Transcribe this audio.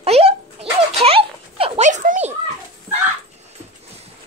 Are you okay? Yeah, wait for me.